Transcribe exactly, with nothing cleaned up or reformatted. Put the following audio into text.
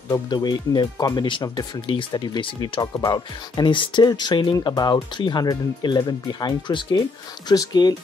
the, the way in a combination of different leagues that you basically talk about. And he's still trailing about three hundred eleven behind Chris Gayle. Chris Gayle